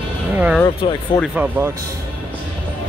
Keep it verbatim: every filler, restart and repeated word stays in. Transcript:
All right, we're up to like forty-five bucks.